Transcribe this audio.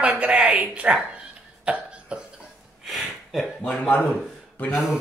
Grea aici. Mă, numai nu. Până nu.